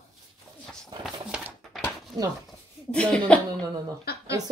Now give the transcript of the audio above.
No. No, no, no, no, no, no, no.